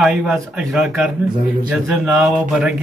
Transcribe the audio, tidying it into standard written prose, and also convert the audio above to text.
آیہِ آز اجرا کرنہٕ، یتھ زن ناو آو برنگی۔